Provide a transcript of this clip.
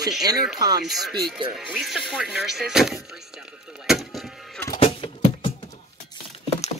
Intercom speaker. We support nurses every step of the way.